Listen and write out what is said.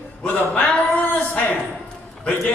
With a mantle in his hand, began.